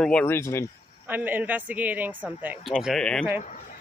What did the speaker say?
For what reasoning? I'm investigating something. Okay, and? Okay.